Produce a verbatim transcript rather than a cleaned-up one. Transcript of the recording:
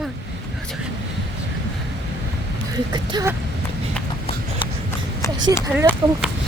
저기, 저기 끝에 다시 달려서.